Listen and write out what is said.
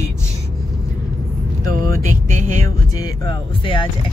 तो देखते हैं उसे आज।